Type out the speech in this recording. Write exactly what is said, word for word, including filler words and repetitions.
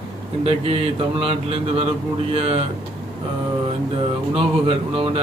இன்றைக்கு தமிழ்நாட்டிலேருந்து வரக்கூடிய அஹ், இந்த உணவுகள், உணவு.